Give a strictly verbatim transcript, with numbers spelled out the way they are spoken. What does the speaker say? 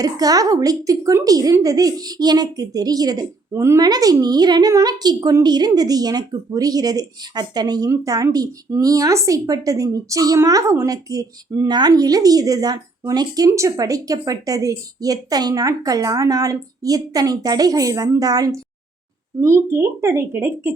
அதற்காக உழைத்து கொண்டு இருந்தது எனக்கு தெரிகிறது. உன் மனதை நீரணமாக்கி கொண்டு இருந்தது எனக்கு புரிகிறது. அத்தனையும் தாண்டி நீ ஆசைப்பட்டது நிச்சயமாக உனக்கு நான் எழுதியதுதான் உனக்கென்று படைக்கப்பட்டது. எத்தனை நாட்கள் ஆனாலும், எத்தனை தடைகள் வந்தாலும் நீ கேட்டதை கிடைக்க.